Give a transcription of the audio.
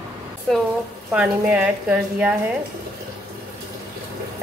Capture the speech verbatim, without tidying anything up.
सो, पानी में ऐड कर दिया है।